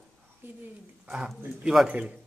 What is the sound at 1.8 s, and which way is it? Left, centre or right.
Speech, right.